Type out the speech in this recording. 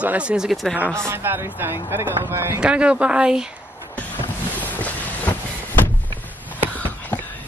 On as soon as we get to the house. Oh, my battery's dying. Gotta go. Bye. Gotta go. Bye.